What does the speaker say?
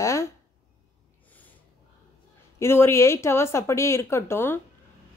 இது ஒரு 8 ஹவர்ஸ் அப்படியே இருக்கட்டும்.